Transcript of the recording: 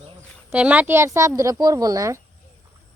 তাই মাটি আর চাপ ধরে পড়বো না।